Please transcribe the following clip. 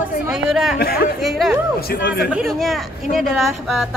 Kak Yura, Kak Yura, sepertinya ini adalah